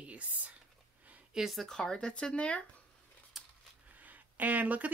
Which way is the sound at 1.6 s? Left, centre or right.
Centre.